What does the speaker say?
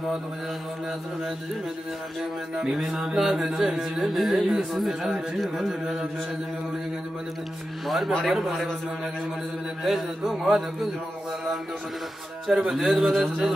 མིག་མེད་རྣ་མེད་སྣ་མེད་ལུས་མེད་ཡིད་མེད་གཟུགས་མེད་སྒྲ་མེད་དྲི་མེད་རོ་མེད་རེག་མེད།